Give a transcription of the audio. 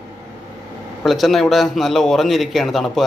വെളിച്ചെണ്ണ ഇവിടെ നല്ല ഉറഞ്ഞിരിക്കുകയാണ് തണുപ്പ്.